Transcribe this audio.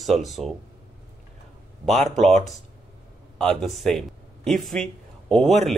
Also, bar plots are the same. If we overlay